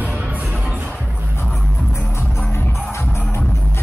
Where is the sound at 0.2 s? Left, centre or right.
Centre.